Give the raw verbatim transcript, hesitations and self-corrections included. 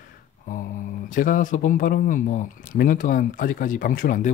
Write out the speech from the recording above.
어, 제가 써본 바로는 뭐 몇 년 동안 아직까지 방출 안 되고.